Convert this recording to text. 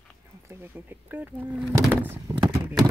Hopefully we can pick good ones. Maybe.